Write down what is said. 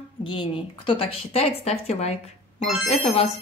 Гений. Кто так считает, ставьте лайк. Может, это вас